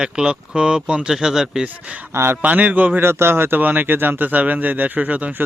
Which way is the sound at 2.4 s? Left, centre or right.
Right.